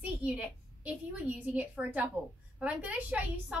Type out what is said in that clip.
Seat unit if you were using it for a double. But I'm going to show you some.